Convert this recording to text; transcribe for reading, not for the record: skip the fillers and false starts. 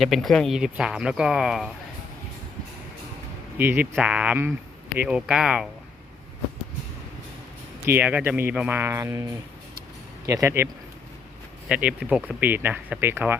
จะเป็นเครื่อง E13 แล้วก็ E13 AO9 เกียร์ก็จะมีประมาณเกียร์ ZF ZF 16 speed นะ สเปคเขาอะ